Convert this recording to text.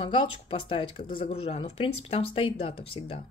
Галочку поставить, когда загружаю. Но, в принципе, там стоит дата всегда.